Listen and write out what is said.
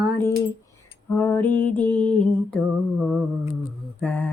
হরি দিন তো।